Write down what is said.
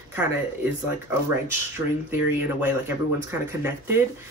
Kind of is like a red string theory in a way, like everyone's kind of connected.